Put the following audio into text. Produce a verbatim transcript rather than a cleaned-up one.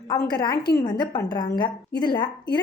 அவங்க ரேங்கிங் வந்து பண்ணுறாங்க. இதில்.